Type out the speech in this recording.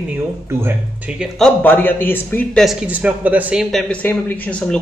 Neo 2 है, ठीक है। अब बारी आती है स्पीड टेस्ट की, जिसमें आपको पता है सेम टाइम पे सेम एप्लीकेशन हम लोग।